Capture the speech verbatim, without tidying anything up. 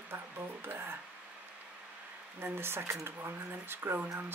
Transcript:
That bulb there, and then the second one, and then it's grown on.